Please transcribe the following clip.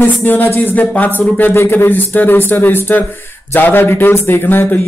Miss नहीं होना चाहिए, इसलिए 500 रुपया देकर register register register. ज्यादा डिटेल्स देखना है तो।